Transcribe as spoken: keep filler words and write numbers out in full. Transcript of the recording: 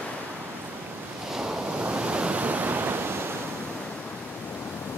(no speech)